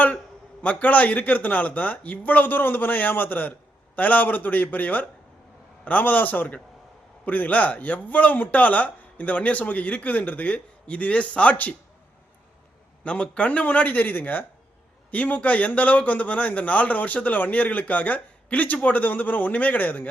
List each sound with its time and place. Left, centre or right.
0.6 s a man's voice: left
13.1 s a man's voice: left